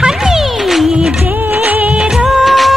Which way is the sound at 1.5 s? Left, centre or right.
Right.